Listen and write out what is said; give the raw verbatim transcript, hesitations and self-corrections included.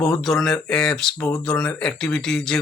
বহুত ধরনের অ্যাপস, বহুত ধরনের অ্যাক্টিভিটি। যে।